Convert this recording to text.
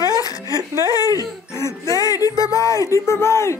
Weg! Nee! Nee, niet bij mij! Niet bij mij!